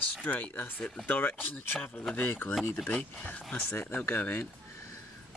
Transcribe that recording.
Straight, that's it. The direction of travel of the vehicle they need to be. That's it, they'll go in.